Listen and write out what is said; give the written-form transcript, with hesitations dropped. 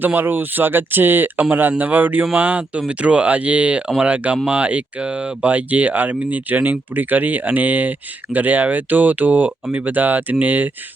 તમારું સ્વાગત છે અમારા નવા વિડીયોમાં. તો મિત્રો, આજે અમારા ગામમાં એક ભાઈ જે આર્મીની ટ્રેનિંગ પૂરી કરી અને ઘરે આવ્યો હતો, તો અમે બધા તેમને.